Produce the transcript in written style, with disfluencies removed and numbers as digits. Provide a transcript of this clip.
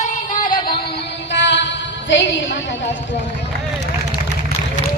નરબંકા. જય વીર માતા દાસ.